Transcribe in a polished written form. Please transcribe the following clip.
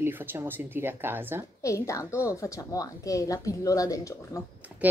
Li facciamo sentire a casa. E intanto facciamo anche la pillola del giorno. Che